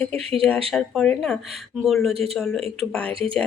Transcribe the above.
থেকে ফিরে আসার পরে না বলল যে চলো একটু বাইরে যাই।